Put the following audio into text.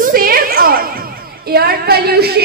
Save Earth. Air pollution.